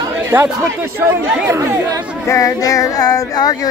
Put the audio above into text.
That's what they're showing here. They're arguing.